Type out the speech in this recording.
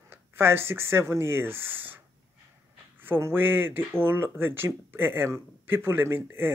5, 6, 7 years frɔm we di ol rijim, pipul dɛn bin